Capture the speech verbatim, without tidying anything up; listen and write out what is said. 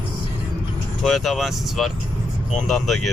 Toyota Avensis var. Ondan da geri.